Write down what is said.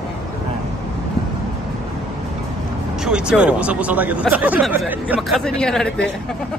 今日いつもよりボサボサだけど。そうなんですよ。今風にやられて。